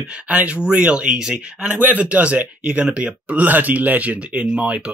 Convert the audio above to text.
And it's real easy. And whoever does it, you're going to be a bloody legend in my book.